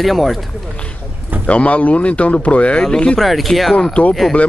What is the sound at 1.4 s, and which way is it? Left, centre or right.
Speech, left.